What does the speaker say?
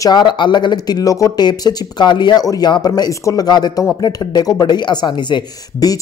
चार अलग अलग तिल्लों को टेप से चिपका लिया और यहाँ पर मैं इसको लगा देता हूँ अपने ठड्डे को बड़े ही आसानी से। बीच।